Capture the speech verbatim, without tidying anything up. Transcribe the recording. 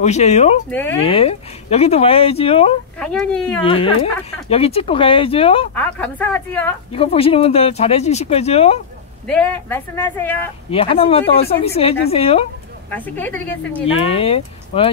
오세요. 네. 예. 여기도 와야죠. 당연히요. 예. 여기 찍고 가야죠. 아, 감사하지요. 이거 보시는 분들 잘해주실 거죠? 네, 말씀하세요. 예, 하나만 더 서비스 해주세요. 맛있게 해드리겠습니다. 예. 어,